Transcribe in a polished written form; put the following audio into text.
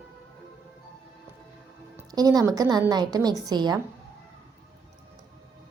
ഇനി നമുക്ക് നന്നായിട്ട് മിക്സ് ചെയ്യാം.